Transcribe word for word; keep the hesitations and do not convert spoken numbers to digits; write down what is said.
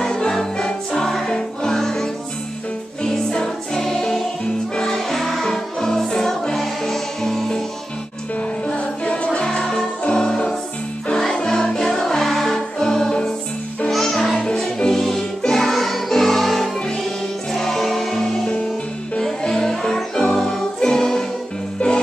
I love the tart ones. Please don't take my apples away. I love yellow apples. I love yellow apples. And I could eat them every day. They are golden.